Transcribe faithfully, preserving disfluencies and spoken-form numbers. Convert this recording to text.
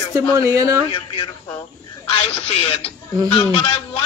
Testimony, you know. You're beautiful. I see it. Mm-hmm. Um, but I want.